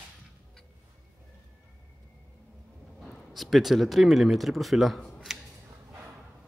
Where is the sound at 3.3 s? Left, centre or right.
Centre.